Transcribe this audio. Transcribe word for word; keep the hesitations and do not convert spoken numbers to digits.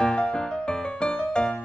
(no speech)